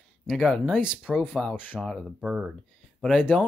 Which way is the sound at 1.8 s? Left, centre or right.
Centre.